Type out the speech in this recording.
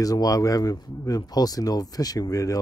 Reason why we haven't been posting no fishing video.